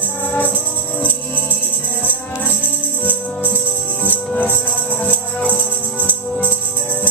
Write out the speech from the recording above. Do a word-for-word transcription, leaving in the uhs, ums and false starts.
Taong dinala ninyo dito nga sa harapan ko.